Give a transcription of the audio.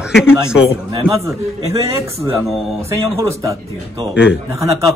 ないんですよね。まず FAX 専用のホルスターっていうと、なかなか。